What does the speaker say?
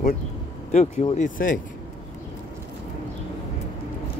What, Dookie, what do you think?